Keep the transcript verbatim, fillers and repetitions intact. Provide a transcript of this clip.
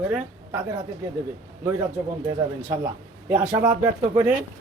করে তাদের হাতে দিয়ে দেবে, নৈরাজ্য বন্ধ হয়ে যাবে ইনশাল্লাহ। এই আশাবাদ ব্যক্ত করে।